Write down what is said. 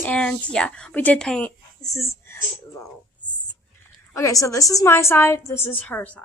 And yeah, we did paint. This is okay, so this is my side, this is her side.